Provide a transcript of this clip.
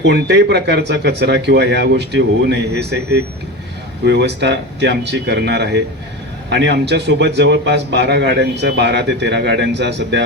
कोणत्याही प्रकारचा कचरा किंवा ह्या गोष्टी होऊ नये हे एक व्यवस्था ती आमची करणार आहे. आणि आमच्यासोबत जवळपास 12 गाड्यांचा, 12 ते 13 गाड्यांचा सध्या.